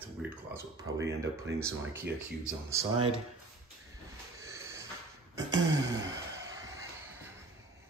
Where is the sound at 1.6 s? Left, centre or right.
Centre.